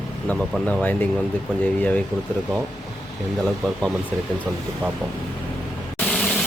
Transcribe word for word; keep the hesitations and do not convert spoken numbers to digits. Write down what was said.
நம்ம பண்ண வைண்டிங் வந்து கொஞ்சம் ஹெவியாகவே கொடுத்துருக்கோம். எந்த அளவுக்கு பர்ஃபார்மன்ஸ் இருக்குதுன்னு சொல்லிட்டு பார்ப்போம்.